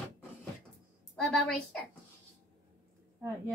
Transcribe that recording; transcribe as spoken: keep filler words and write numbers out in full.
What about right here? Uh, yeah.